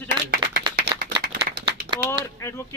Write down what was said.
और एडवोकेट।